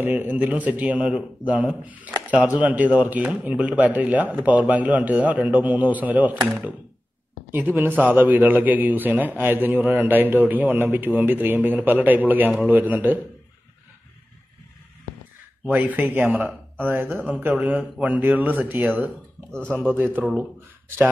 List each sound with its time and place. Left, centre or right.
0.0 s speech: right
7.5 s speech: right
15.7 s speech: right
19.5 s speech: centre
20.0 s speech: right